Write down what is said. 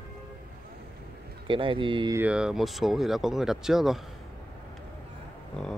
Cái này thì một số thì đã có người đặt trước rồi.